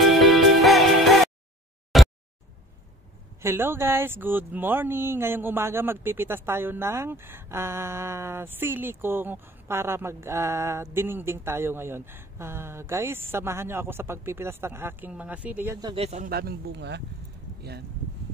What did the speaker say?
Hello guys, good morning. Ngayong umaga magpipitas tayo ng sili ko para mag dinengdeng tayo ngayon. Guys, samahan niyo ako sa pagpipitas ng aking mga sili. Yan guys, ang daming bunga. Yan.